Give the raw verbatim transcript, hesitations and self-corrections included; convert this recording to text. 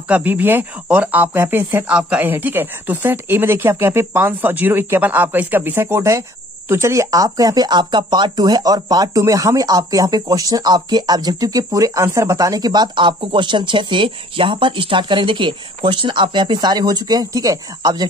आपका बी भी है और आपका यहाँ पे सेट आपका ए है, ठीक है। तो सेट ए में देखिए आपके यहाँ पे पांच सौ जीरो इक्यावन आपका इसका विषय कोड है। तो चलिए आपका यहाँ पे आपका पार्ट टू है और पार्ट टू में हम आपके यहाँ पे क्वेश्चन आपके ऑब्जेक्टिव के पूरे आंसर बताने के बाद आपको क्वेश्चन छह से यहाँ पर स्टार्ट करेंगे। देखिए क्वेश्चन आपके यहाँ पे सारे हो चुके हैं, ठीक है। ऑब्जेक्टिव।